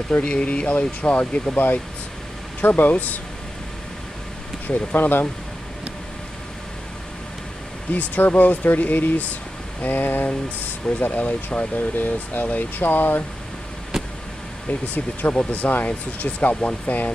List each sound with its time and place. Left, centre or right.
0.1 s speech: left
1.2 s speech: left
2.6 s speech: left
4.9 s speech: left
7.9 s speech: left
12.8 s speech: left
13.9 s vehicle: centre
14.7 s speech: left